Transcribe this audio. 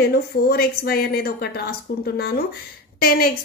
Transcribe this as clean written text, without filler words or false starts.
నేను 4xy అనేది ఒకటి రాసుకుంటున్నాను, 10x.